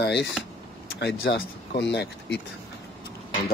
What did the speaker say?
Nice. I just connect it on the